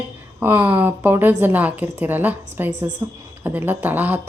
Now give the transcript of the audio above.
Powders ಎಲ್ಲ ಹಾಕಿರ್ತೀರಲ್ಲ, spices, ಅದೆಲ್ಲ ತಳ.